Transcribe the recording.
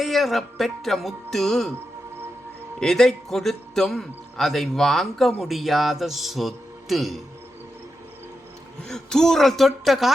பெற்ற முத்து, எதை கொடுத்தும் அதை வாங்க முடியாத சொத்து. தூறல் தொட்ட.